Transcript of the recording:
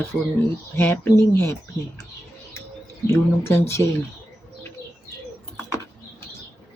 For me happening happening. You no can change.